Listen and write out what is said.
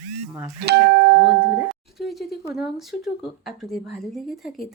মাখাটা। বন্ধুরা, ভিডিও যদি কোনো অংশটুকু আপনাদের ভালো লেগে থাকে।